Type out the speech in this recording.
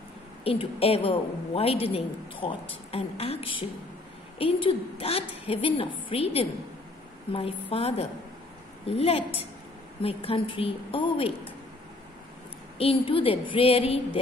Into ever widening thought and action, into that heaven of freedom, my father, let my country awake. Into the dreary